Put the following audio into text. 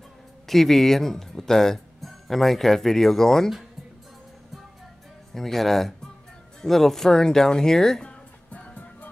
TV and with my Minecraft video going. And we got a little fern down here.